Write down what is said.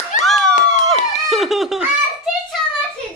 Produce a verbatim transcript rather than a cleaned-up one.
Artı çamaşır.